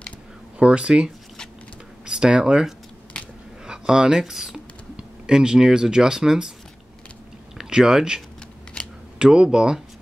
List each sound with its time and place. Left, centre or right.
0.6 s speech: centre
7.5 s speech: centre
9.2 s speech: centre